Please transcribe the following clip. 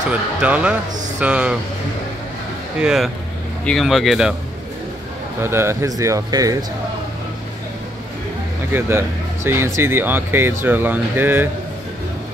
To $1, so yeah, you can work it out. But here's the arcade. Look at that. So you can see the arcades are along here.